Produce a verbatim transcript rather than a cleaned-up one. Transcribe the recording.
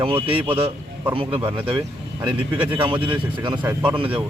त्यामुळे तेही पदं प्रामुख्याने भरण्यात यावे आणि लिपिकाचे कामं दिले शिक्षकांना शाळेत पाठवण्यात यावं.